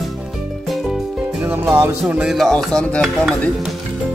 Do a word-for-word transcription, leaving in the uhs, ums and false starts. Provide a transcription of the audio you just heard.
ഇനി നമ്മൾ ആവശ്യമുണ്ടെങ്കിൽ അവസാനം ചേർത്താൽ മതി.